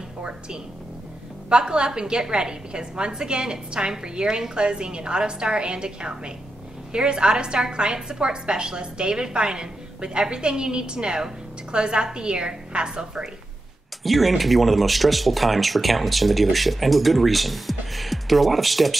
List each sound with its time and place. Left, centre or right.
1.5 s a woman's voice: right
14.0 s speech: centre